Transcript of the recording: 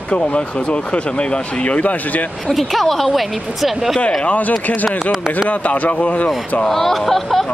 跟我们合作课程那段时间，有一段时间，你看我很萎靡不振，对不对？对，然后就 Catherine 就每次跟他打招呼，他这种早。